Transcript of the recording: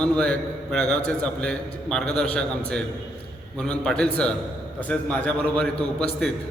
समन्वयक बेळगावचेच आपले मार्गदर्शक आमचे गुणवंत पाटील सर, तसेच माझ्याबरोबर इथं उपस्थित.